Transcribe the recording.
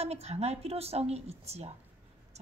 강할 필요성이 있지요.